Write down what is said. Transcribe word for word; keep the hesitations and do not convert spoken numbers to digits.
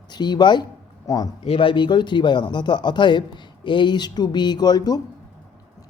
Three by one. A by B equal to three by one. অর্থাৎ অতএব A is to B equal to.